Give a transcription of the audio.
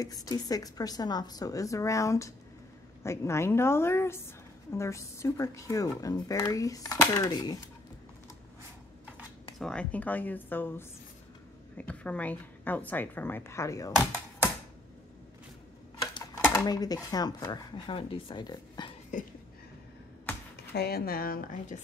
66% off, so it is around like $9. And they're super cute and very sturdy. So I think I'll use those like for my outside, for my patio. Or maybe the camper. I haven't decided. Okay, and then I just